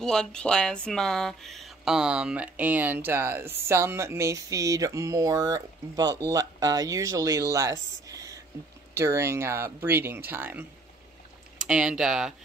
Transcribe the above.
Blood plasma, and some may feed more, but usually less during breeding time. And